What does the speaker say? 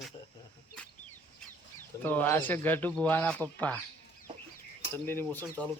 તો આ છે ગટુ ભુવાના પપ્પા. ઠંડીની મોસમ ચાલુ.